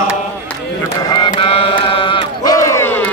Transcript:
الفهامة.